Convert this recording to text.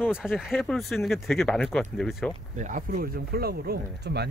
사실 해볼 수 있는 게 되게 많을 것 같은데, 그렇죠? 네, 앞으로 좀 콜라보로 네. 좀 많이.